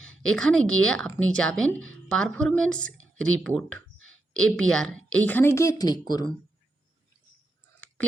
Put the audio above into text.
এখানে গিয়ে আপনি যাবেন performance report APR, এইখানে গিয়ে ক্লিক করুন।